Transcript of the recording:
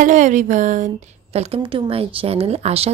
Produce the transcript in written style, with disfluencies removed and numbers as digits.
Hello everyone, welcome to my channel Asha.